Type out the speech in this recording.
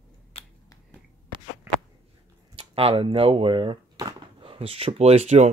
Out of nowhere. What's Triple H doing?